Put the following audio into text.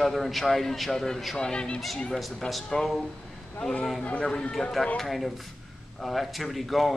Other and chide each other to try and see who has the best boat. And whenever you get that kind of activity going,